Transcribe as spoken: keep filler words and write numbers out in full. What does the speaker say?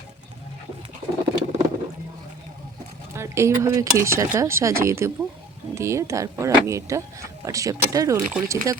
আর এইভাবে খিরসাটা সাজিয়ে দেব, দিয়ে তারপর আমি এটা পাটিসাপটাটা রোল করেছি। দেখো।